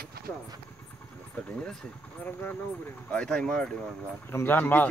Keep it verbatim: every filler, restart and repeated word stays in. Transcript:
रमजान ना उभरे। हाँ इतना ही मार दे रमजान। रमजान मार।